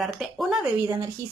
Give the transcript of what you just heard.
Una bebida energizante.